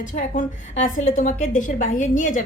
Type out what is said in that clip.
এখন ছেলে তোমাকে দেশের বাইরে নিয়ে যাবে।